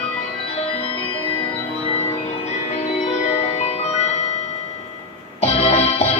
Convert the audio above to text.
(no speech)